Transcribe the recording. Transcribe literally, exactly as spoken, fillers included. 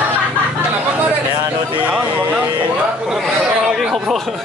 Ya, anu di Lagi ngobrol.